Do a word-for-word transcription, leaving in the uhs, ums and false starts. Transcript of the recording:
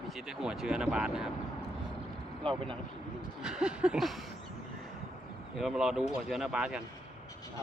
พิชิตด้วยหัวเชื้อนะบาสนะครับ เราเป็นหนังผีดิ เดี๋ยวเรามารอดูหัวเชื้อนะบาสกัน